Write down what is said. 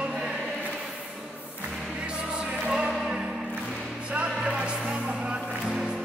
Isus je ovdje. Zapjevaj s nama, brate i sestre.